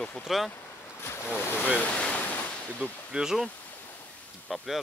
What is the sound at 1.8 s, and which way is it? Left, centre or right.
Speech, left.